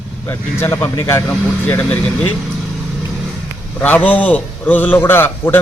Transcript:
పింఛన్ల పంపిణీ కార్యక్రమం పూర్తి చేయడం జరిగింది. రాబో రోజుల్లో కూడా కూటమి.